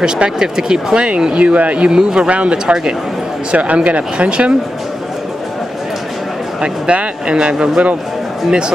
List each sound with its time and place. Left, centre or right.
0.0 s speech: centre; by 1.9 s right
1.9 s speech: right
3.5 s speech: right
6.6 s speech: right